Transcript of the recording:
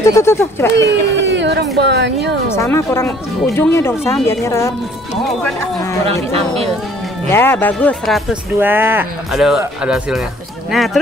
Tuh, coba. Ih, orang banyak. Sama kurang ujungnya dong, Sam, biar nyerap. Nah, kurang gitu. Diambil. Ya, bagus, 102. Ada hasilnya. Nah, terus.